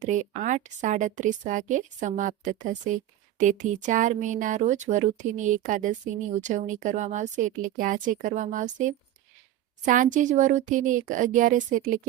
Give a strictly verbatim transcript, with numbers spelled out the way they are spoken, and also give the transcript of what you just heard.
આઠ સાડત્રીસ વાગે સમાપ્ત થશે. તેથી ચાર મેના રોજ વરુથીની એકાદશીની ઉજવણી કરવામાં આવશે, એટલે કે આજે કરવામાં આવશે. સાંજે જ વરુથીની એક અગિયારસ એટલે કે.